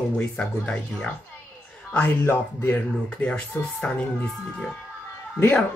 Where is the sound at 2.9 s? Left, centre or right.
Centre.